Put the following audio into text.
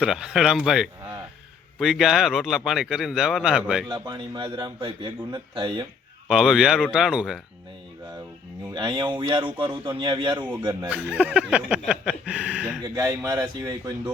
રામભાઈ. હા. પૂગ્યા હે, રોટલા પાણી કરીને જવાના હે ભાઈ. રોટલા પાણીમાં જ રામભાઈ ભેગું નથી થાય એમ. પણ હવે વ્યારું ટાણું હે. નહીં, અહીંયા હું વ્યારું કરું તો ત્યાં વ્યારું વગર ના રહીએ એવું છે. કેમ કે ગાય મારા સિવાય કોઈ.